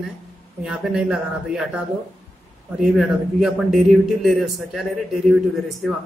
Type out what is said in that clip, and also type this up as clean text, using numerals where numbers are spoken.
है तो यहाँ पे नहीं लगाना, तो ये हटा दो और ये भी हटा दो, क्योंकि अपन डेरिवेटिव ले रहे हैं उसका, क्या ले रहे हैं, डेरिवेटिव ले रहे हैं, इसलिए।